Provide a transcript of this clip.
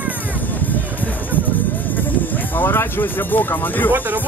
Поворачивайся боком, Андрюх.